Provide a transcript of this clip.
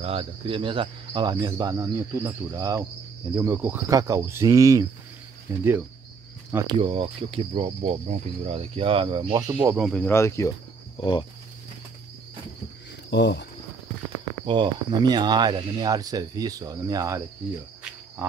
Cria minhas, olha lá, minhas bananinhas, tudo natural, entendeu? Meu cacauzinho, entendeu? Aqui, ó, aqui bobrão pendurado aqui, ó. Mostra o bobrão pendurado aqui, ó. Ó. Ó. Ó, na minha área de serviço, ó, na minha área aqui, ó.